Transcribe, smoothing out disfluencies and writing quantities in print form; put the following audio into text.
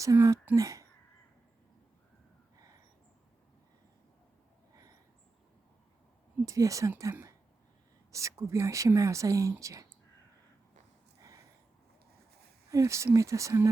Samotne. Dwie są tam. Skubią się, mają zajęcie. Ale w sumie to są.